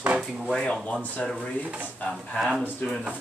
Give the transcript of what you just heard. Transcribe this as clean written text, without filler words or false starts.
Working away on one set of reeds, and Pam is doing a